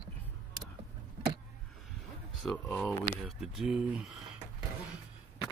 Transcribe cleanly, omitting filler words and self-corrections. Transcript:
So all we have to do